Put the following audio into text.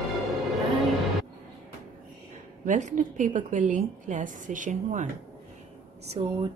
Hi, welcome to Paper Quilling class session 1. So